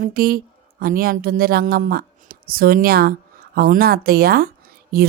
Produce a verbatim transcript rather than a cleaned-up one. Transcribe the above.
ఏమిటి అని అంటుంది రంగమ్మ. సోనియా, అవునా అత్తయ్య? ఈ.